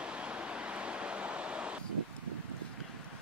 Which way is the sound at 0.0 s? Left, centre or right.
Right.